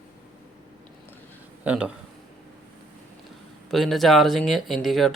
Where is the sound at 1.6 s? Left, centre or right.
Centre.